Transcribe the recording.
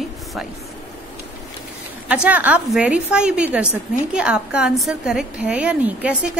5। अच्छा, आप वेरीफाई भी कर सकते हैं कि आपका आंसर करेक्ट है या नहीं। कैसे?